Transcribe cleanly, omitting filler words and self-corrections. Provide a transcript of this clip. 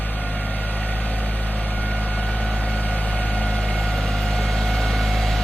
(no speech)